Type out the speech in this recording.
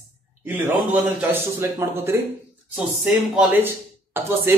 ಇಲ್ಲಿ ರೌಂಡ್ 1 ಅಲ್ಲಿ choice 2 select ಮಾಡ್ಕೋತೀರಿ. So same college ಅಥವಾ ಸೇಮ್.